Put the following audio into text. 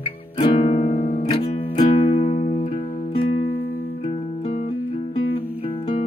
(no speech)